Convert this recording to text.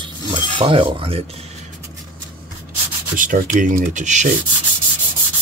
My file on it to start getting it to shape.